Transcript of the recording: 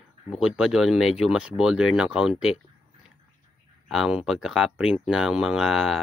Bukod pa doon, medyo mas bolder ng kaunti ang pagkakaprint ng mga